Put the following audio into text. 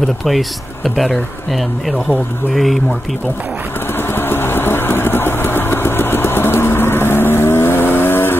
The place, the better, and it'll hold way more people.